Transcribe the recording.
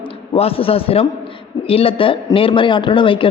வாஸ்து சாஸ்திரம் இல்லத்தை நேர்மறை ஆற்றலுடன் வைக்க.